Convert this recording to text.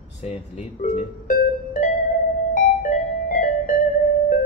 Synth lead 2.